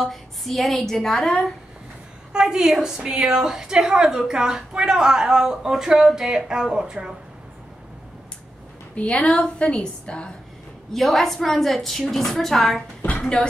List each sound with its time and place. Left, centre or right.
0.0 s a woman's voice: centre
2.3 s a woman's voice: centre
8.9 s a woman's voice: left
10.9 s a woman's voice: centre